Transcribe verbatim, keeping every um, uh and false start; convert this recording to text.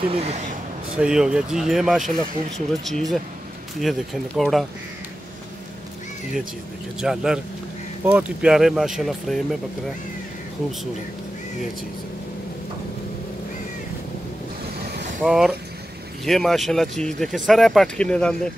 सही हो गया जी। ये माशाल्लाह खूबसूरत चीज़ है। ये देखें नकौड़ा, ये चीज़ देखें झालर, बहुत ही प्यारे माशाल्लाह फ्रेम में बकरा, खूबसूरत ये चीज़ है। और ये माशाल्लाह चीज़ देखें सर, है पट किन्ने दंद?